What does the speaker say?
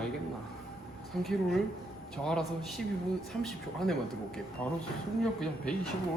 알겠나? 3km를 저 알아서 12분 30초 안에만 들어올게. 바로 속력 그냥 120으로.